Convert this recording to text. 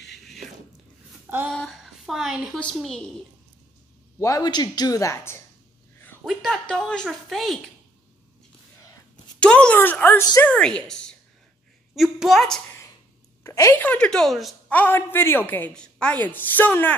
Fine, it was me. Why would you do that? We thought dollars were fake. Dollars are serious. You bought $800 on video games. I am so not.